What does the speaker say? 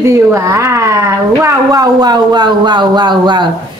Videyo a. Waw, waw, waw, waw, waw, waw, waw.